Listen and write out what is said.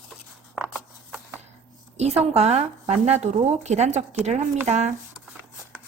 이 선과 만나도록 계단 접기를 합니다.